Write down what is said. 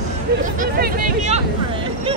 This ain't making up for it.